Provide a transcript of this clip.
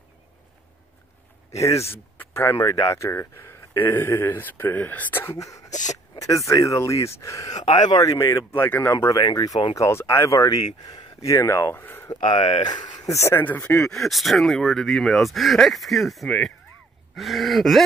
His primary doctor is pissed, to say the least. I've already made like a number of angry phone calls. I've already, sent a few sternly worded emails. Excuse me.